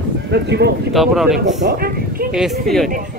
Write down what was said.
ダブル RX、ASPI。